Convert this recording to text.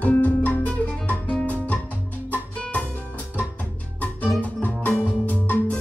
(no speech)